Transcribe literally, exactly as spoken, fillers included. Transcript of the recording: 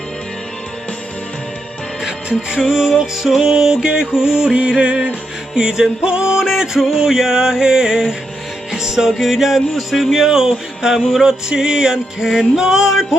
같은 추억 속에 우리를 이젠 보내줘야 해. 애써 그냥 웃으며 아무렇지 않게 널.